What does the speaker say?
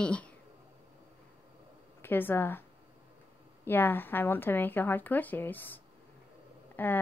Because, yeah, I want to make a hardcore series.